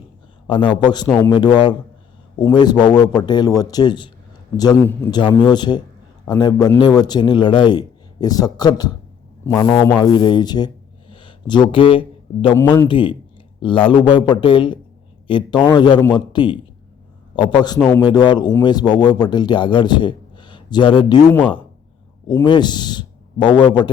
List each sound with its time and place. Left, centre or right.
0.4 s a man's voice: centre
22.3 s a man's voice: centre